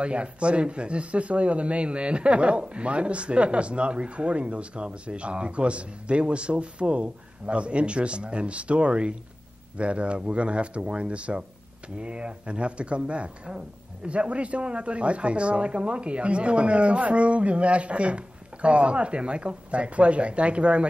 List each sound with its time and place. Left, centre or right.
0.0 s speech: right